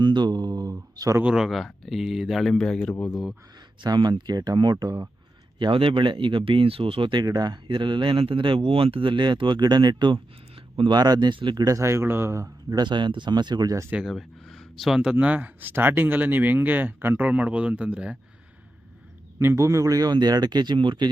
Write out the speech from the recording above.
ಒಂದು ಸೊರಗು ರೋಗ, ಈ ದಾಳಿಂಬೆ ಆಗಿರ್ಬೋದು, ಸಾಮಂತಿಗೆ, ಟೊಮೊಟೊ, ಯಾವುದೇ ಬೆಳೆ, ಈಗ ಬೀನ್ಸು, ಸೌತೆ ಗಿಡ, ಇದರಲ್ಲೆಲ್ಲ ಏನಂತಂದರೆ ಹೂವು ಹಂತದಲ್ಲಿ ಅಥವಾ ಗಿಡ ನೆಟ್ಟು ಒಂದು ವಾರ 15 ದಿವಸದಲ್ಲಿ ಗಿಡ ಸಾಯೋಂಥ ಸಮಸ್ಯೆಗಳು ಜಾಸ್ತಿ ಆಗವೆ. ಸೊ ಅಂಥದ್ದನ್ನ ಸ್ಟಾರ್ಟಿಂಗಲ್ಲೇ ನೀವು ಹೆಂಗೆ ಕಂಟ್ರೋಲ್ ಮಾಡ್ಬೋದು ಅಂತಂದರೆ, ನಿಮ್ಮ ಭೂಮಿಗಳಿಗೆ ಒಂದು 2 kg 3 kg.